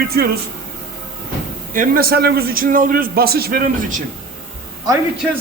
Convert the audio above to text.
Büyütüyoruz. Emme salyangozu içinden alıyoruz basınç vermemiz için. Aynı kez.